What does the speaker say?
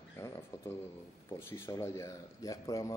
¿No? La foto por sí sola ya es prueba.